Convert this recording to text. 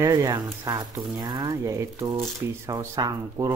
Yang satunya yaitu pisau sangkur.